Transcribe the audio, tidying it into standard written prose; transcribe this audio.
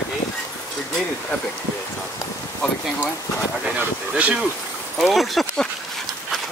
The gate is epic. Yeah, it's awesome. Oh, they can't go in? All right, I noticed it. Shoe. Hold.